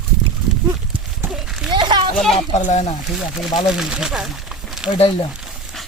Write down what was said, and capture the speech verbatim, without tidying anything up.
আবার লাভ পারলে না, ঠিক আছে, ভালো জিনিস। ওইটাই।